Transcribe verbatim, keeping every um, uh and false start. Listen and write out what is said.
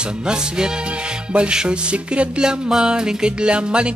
На свет. Большой секрет для маленькой, для маленькой.